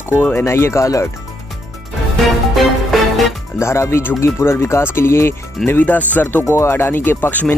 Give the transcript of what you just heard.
को एनआईए का अलर्ट। धारावी झुग्गी पुनर्विकास के लिए निविदा शर्तों को अडानी के पक्ष में।